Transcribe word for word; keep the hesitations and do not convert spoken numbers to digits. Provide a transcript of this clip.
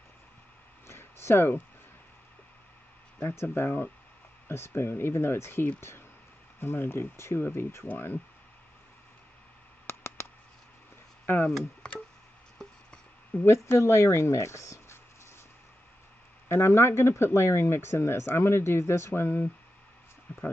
So that's about a spoon, even though it's heaped. I'm gonna do two of each one. Um, with the layering mix, and I'm not gonna put layering mix in this. I'm gonna do this one. I probably